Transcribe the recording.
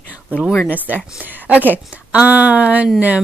Little weirdness there. Okay, on.